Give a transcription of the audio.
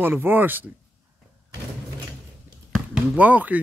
On the varsity. You walking.